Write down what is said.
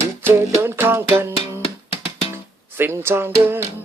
ที่เธอเดินข้างกัน เส้นทางเดิน